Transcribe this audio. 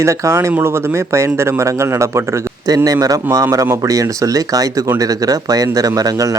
இந்த காணி முழுவதுமே பயன் தரும் மரங்கள் நடப்பட்டிருக்கு. தென்னை மரம், மாமரம் அப்படி என்று சொல்லி காய்த்து கொண்டிருக்கிற பயன் தரும் மரங்கள்.